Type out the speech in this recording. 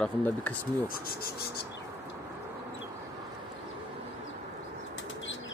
Tarafında bir kısmı yok.